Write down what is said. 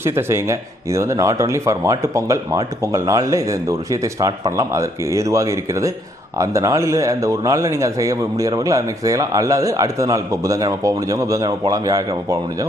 விஷயத்தை செய்யுங்க. இது வந்து not only for Mattu Pongal, Mattu Pongal நாளில் இது இந்த ஒரு விஷயத்தை ஸ்டார்ட் பண்ணலாம். அதற்கு ஏதுவாக இருக்கிறது. அந்த நாளில், அந்த ஒரு நாளில் நீங்கள் அதை செய்ய முடிகிறவர்கள் அன்றைக்கி செய்யலாம். அல்லது அடுத்த நாள் இப்போ புதன்கிழமை போக முடிஞ்சவங்க புதன்கிழமை போகலாம், வியாழக்கிழமை போக முடிஞ்சவங்க.